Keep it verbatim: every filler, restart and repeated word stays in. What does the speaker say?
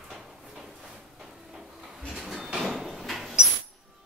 (no speech)